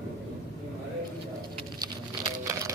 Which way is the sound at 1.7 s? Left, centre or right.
Centre.